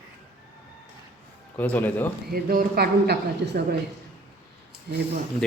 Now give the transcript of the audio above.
कसं चालू आहे तो? हे दोर काढून टाकायचे सगळे. हे बघ.